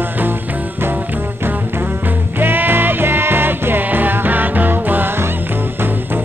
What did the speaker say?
Yeah, yeah, yeah, I'm the one.